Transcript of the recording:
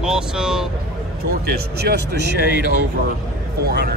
Also, Torque is just a shade over 400.